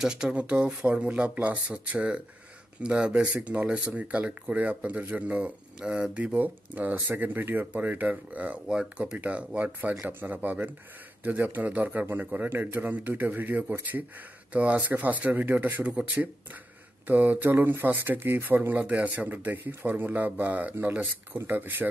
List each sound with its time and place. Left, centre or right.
0.0 s speech: centre
6.1 s speech: right
18.8 s speech: right
19.0 s speech: right